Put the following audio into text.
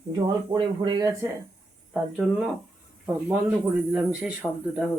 জল পড়ে ভরে গেছে, তার জন্য বন্ধ করে দিলাম, সেই শব্দটা।